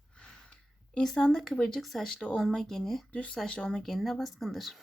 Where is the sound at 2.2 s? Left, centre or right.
Centre.